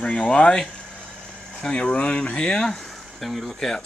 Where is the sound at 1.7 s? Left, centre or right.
Left.